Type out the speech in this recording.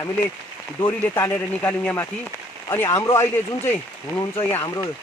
हामीले डोरीले तानेर निकाल्यौँ यहाँ माथि। अनि हाम्रो अहिले जुन चाहिँ हुनुहुन्छ यहाँ हाम्रो।